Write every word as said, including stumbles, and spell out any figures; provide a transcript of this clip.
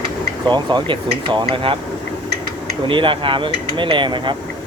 สองสองเจ็ดศูนย์สอง นะครับ ตัวนี้ราคาไม่ไม่แรงนะครับ